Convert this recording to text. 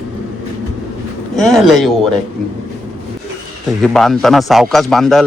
ए लय over acting. तर हे बांधताना सावकाश बांधायला.